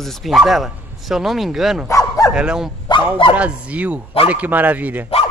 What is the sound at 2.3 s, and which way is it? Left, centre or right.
A man's voice, centre.